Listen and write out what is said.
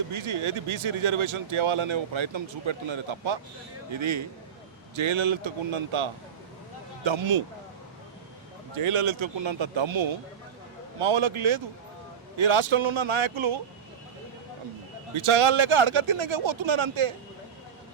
BC reservation చేయాలనే ఒక ప్రయత్నం చూపెడుతున్నారే తప్ప ఇది జయలలితకున్నంత దమ్ము మా వాళ్ళకు లేదు. ఈ రాష్ట్రంలో ఉన్న నాయకులు బిచ్చగాళ్ళు లేక అడక తిన్నగా పోతున్నారు అంతే.